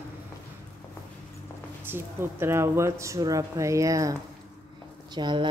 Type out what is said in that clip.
Ciputra World Surabaya, Jalan.